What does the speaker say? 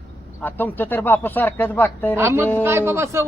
तुमचं तर बापू सारखंच बघताय रे. हा, मग काय बाबा.